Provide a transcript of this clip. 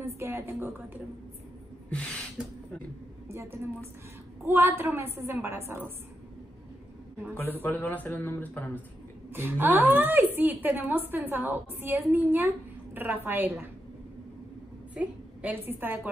Es que ya tengo 4 meses. Ya tenemos 4 meses de embarazados. ¿Cuáles van a ser los nombres para nuestro niño? Ay, sí, tenemos pensado, si es niña, Rafaela. ¿Sí? Él sí está de acuerdo.